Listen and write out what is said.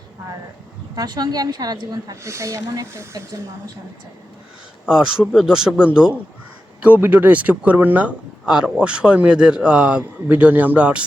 আর তার সঙ্গে আমি সারা জীবন থাকতে চাই, এমন একজন মানুষ আমি চাই। আর সুপ্রিয় দর্শকবৃন্দ, কেউ ভিডিওটা স্কিপ করবেন না। আর অসহায় মেয়েদের ভিডিও নিয়ে আমরা আসছি।